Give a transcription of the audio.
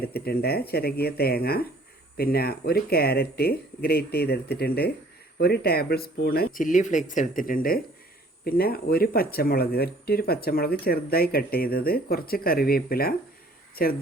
എടുത്തിട്ടുണ്ട്, ചിരകിയ തേങ്ങ, പിന്നെ ഒരു ക്യാരറ്റ് ഗ്രേറ്റ് ചെയ്തെടുത്തിട്ടുണ്ട്, ഒരു table spoon chilli flakes എടുത്തിട്ടുണ്ട്, പിന്നെ ഒരു പച്ചമുളക്, ഒറ്റൊരു പച്ചമുളക് ചെറുതായി കട്ട് ചെയ്തത്, കുറച്ച് കറിവേപ്പില.